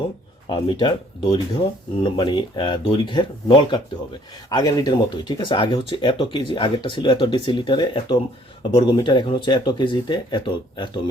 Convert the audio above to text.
Metre দৈর্ঘ্য, মানে দৈর্ঘ্যের নল কাটতে হবে, আগের লিটার মতোই, ঠিক আছে। আগে হচ্ছে এত কেজি, আগেরটা ছিল এত ডেসিলিটারে এত বর্গমিটার, এখন হচ্ছে এত কেজিতে এত এত।